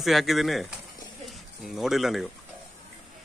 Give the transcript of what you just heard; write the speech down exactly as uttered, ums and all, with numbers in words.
ಹಾಕಿದ್ದೀನಿ, ನೋಡಿಲ್ಲ ನೀವು.